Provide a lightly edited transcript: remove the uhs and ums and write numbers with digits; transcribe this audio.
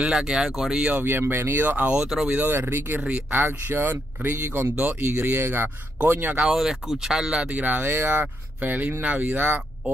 La que hay, corillo, bienvenido a otro video de Ricky Reaction, Ricky con 2 Y. Coño, acabo de escuchar la tiradera. Feliz Navidad.